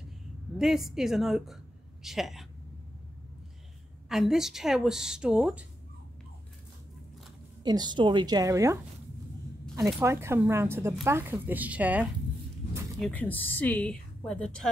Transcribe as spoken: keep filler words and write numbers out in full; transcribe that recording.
This is an oak chair, and this chair was stored in a storage area. And if I come round to the back of this chair, you can see where the